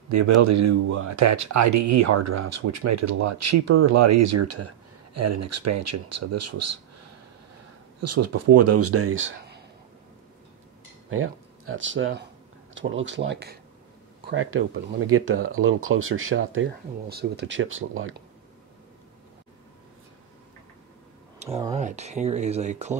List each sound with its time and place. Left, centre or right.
0.1 s speech: right
8.0 s speech: right
11.1 s speech: right
21.4 s speech: centre